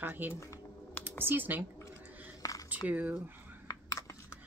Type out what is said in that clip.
Tajín seasoning to